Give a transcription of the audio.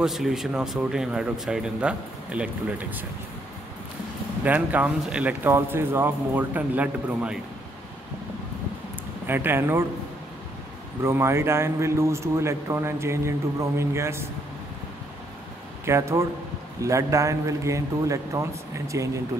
Solution of sodium hydroxide in the electrolytic cell. Then comes electrolysis of molten lead bromide. At anode, bromide ion will lose 2 electron and change into bromine gas. Cathode, lead ion will gain 2 electrons and change into